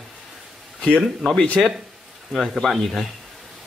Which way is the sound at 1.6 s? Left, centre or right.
Centre.